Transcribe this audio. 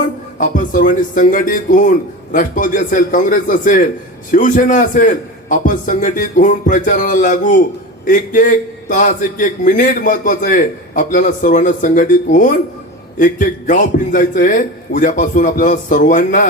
आपण सर्वांनी संघटित होऊन, राष्ट्रवादी असेल, काँग्रेस असेल, शिवसेना असेल, आपण संघटित होऊन प्रचाराला लागू. एक एक तास, एक एक मिनिट महत्वाचं आहे. आपल्याला सर्वांना संघटित होऊन एक एक गाव पिंजायचं आहे. उद्यापासून आपल्याला सर्वांना.